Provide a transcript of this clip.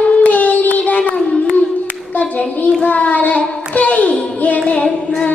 മേലിടണം കദളിവാഴ കൈകളെന്ന്.